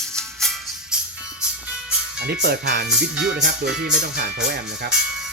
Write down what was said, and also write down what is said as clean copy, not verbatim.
อันนี้เปิดผ่านวิทยุนะครับ โดยที่ไม่ต้องผ่าน power amp นะครับ